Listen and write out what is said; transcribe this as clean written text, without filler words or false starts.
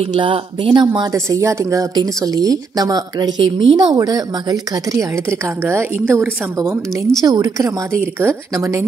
வேணாம்மா அதை செய்யாதீங்க அப்படின்னு சொல்லி நம்ம நடிகை மீனாவோட மகள் கதறி அழுதுருக்காங்க. இந்த ஒரு சம்பவம் நெஞ்ச உருக்குற மாதிரி இருக்கு. நம்ம.